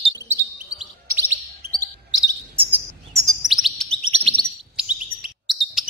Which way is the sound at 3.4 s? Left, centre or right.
Centre.